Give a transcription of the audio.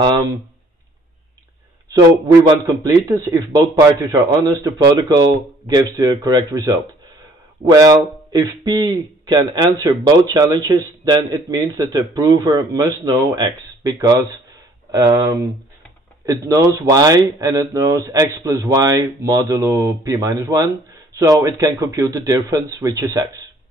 So we want completeness. If both parties are honest, the protocol gives the correct result. Well, if P can answer both challenges, then it means that the prover must know X, because it knows Y and it knows X plus Y modulo P minus 1, so it can compute the difference, which is X.